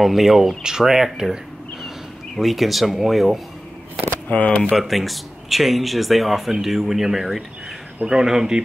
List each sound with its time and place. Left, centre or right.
0.0 s speech: centre
0.6 s speech: centre
4.1 s a sound: left
4.7 s speech: centre